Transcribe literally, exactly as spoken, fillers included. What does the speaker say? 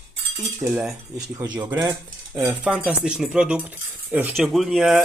I tyle, jeśli chodzi o grę. E, Fantastyczny produkt, e, szczególnie.